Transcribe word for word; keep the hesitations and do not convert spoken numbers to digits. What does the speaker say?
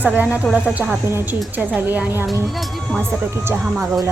सगळ्यांना थोडासा चहा पिण्याची इच्छा झाली आणि आम्ही मस्तपैकी चहा मागवला.